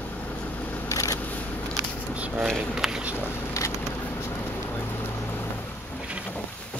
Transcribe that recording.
Sorry, I messed up.